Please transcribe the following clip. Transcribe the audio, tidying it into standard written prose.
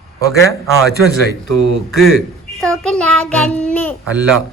Okay, ആ അച്ചു മനസ്സിലായി. തോക്ക്. തോക്കല്ല, ഗണ്ണ്. അല്ല.